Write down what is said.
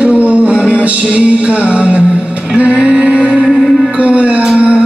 미워하며 시간을 보낼 거야.